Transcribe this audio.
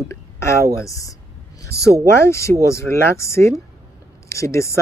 Hours. So while she was relaxing, she decided.